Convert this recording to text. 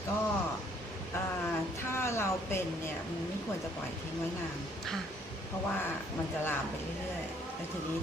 ก็ ถ้าเราเป็นเนี่ยมันไม่ควรจะปล่อยทิ้งไว้นาน ค่ะ เพราะว่ามันจะลามไปเรื่อยๆแล้วทีนี้